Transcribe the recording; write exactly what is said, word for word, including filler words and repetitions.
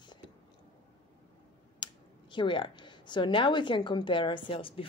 Here we are. So now we can compare ourselves before.